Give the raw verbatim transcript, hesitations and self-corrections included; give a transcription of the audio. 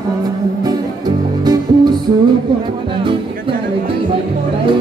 Puso ko.